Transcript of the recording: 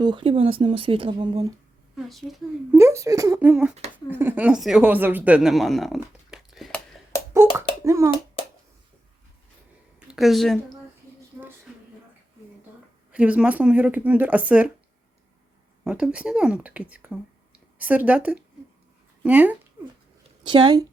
Хліба у нас нема світла, бомбон. А, світла немає. Де світла нема? У нас його завжди нема. На. Пук нема. Кажи. Давай хліб з маслом, огірок і помідор. Хліб з маслом, огірок і помідор. А сир? А у тебе сніданок такий цікавий. Сир дати? Ні? Чай?